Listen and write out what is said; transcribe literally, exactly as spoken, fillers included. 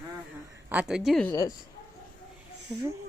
Ага. А тоді вже ж.